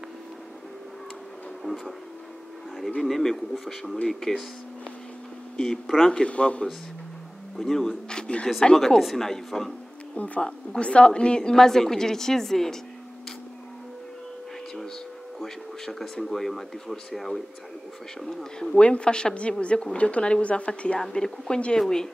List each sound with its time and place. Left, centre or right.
1.6 s speech: centre
3.0 s a woman's voice: centre
5.9 s a woman's voice: centre
6.2 s speech: left
7.5 s a woman's voice: centre
7.9 s speech: left
8.7 s a woman's voice: centre
10.1 s speech: left
10.4 s a woman's voice: left
15.4 s speech: centre
18.2 s a woman's voice: centre
18.8 s speech: left
21.0 s a woman's voice: centre